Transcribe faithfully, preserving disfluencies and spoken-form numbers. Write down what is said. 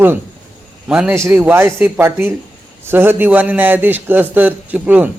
मान्य Shri Y C Patil, सहदिवानी न्यायाधीश, क स्तर, चिपळूण.